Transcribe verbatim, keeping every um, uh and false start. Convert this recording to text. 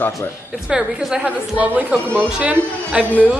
Chocolate. It's fair because I have this lovely Cocomotion. I've moved.